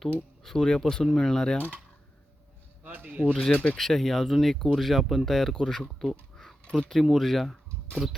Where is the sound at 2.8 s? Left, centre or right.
Right.